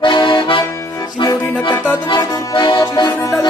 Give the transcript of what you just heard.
Signurina, accattativi u turcu, signurina,